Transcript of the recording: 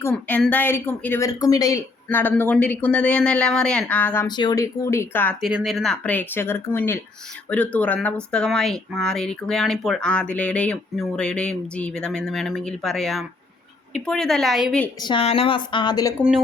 എന്തായിരിക്കും ഇരുവർക്കുമിടയിൽ നടന്നുകൊണ്ടിരിക്കുന്നത് എന്നെല്ലാം അറിയാൻ ആകാംക്ഷയോട് കൂടി കാത്തിരുന്നിരുന്ന പ്രേക്ഷകർക്ക് മുന്നിൽ ഒരു തുറന്ന പുസ്തകമായി മാറിയിരിക്കുകയാണിപ്പോൾ ആദിലയുടെയും നൂറയുടെയും ജീവിതം എന്ന് വേണമെങ്കിൽ പറയാം. ഇപ്പോഴിതാ ലൈവിൽ ഷാനവാസ് ആദിലക്കും.